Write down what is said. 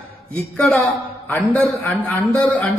ఇక్కడ అండర్